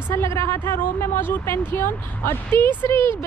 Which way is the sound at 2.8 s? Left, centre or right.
Left.